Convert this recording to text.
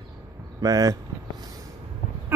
Man.